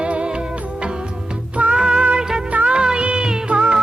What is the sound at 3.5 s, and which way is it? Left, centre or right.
Music, right.